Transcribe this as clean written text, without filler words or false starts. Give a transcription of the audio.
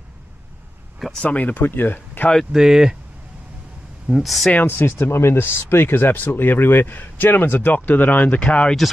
Got something to put your coat there. Sound system, I mean, the speakers absolutely everywhere. Gentleman's a doctor that owned the car. He just